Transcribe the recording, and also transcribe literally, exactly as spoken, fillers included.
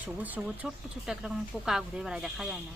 সবুজ সবুজ ছোট্ট ছোট্ট একরকম পোকা ঘুরে বেড়ায়, দেখা যায় না।